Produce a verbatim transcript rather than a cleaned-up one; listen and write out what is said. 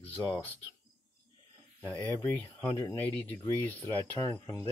Exhaust. Now every hundred eighty degrees that I turn from